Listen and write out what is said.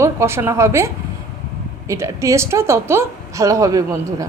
কষানো হবে, এটা টেস্টও তত ভালো হবে বন্ধুরা।